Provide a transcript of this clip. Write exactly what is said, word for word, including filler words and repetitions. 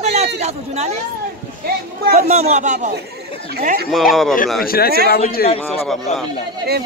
La ti gason jounalis? Kot maman papa? Maman papa la. Jounalis, c'est pas Maman papa la.